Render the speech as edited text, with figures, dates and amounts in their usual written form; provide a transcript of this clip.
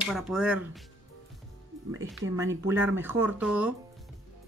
Para poder manipular mejor todo.